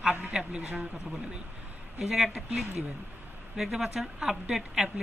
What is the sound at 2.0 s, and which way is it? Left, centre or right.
Speech, centre.